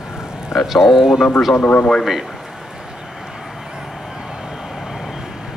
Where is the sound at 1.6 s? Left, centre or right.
Left.